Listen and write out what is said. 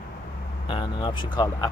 And an option called